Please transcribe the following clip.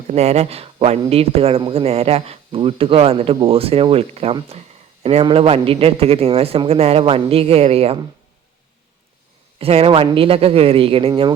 നേരെ വണ്ടി എടുത്ത് കാണും. നമുക്ക് നേരെ വീട്ടിൽ വന്നിട്ട് ബോസിനെ വിളിക്കാം. അങ്ങനെ നമ്മൾ വണ്ടീന്റെ അടുത്തേക്ക് എത്തി. നമുക്ക് നേരെ വണ്ടി കയറിയാം. പക്ഷെ അങ്ങനെ വണ്ടിയിലൊക്കെ കയറിയിരിക്കണം.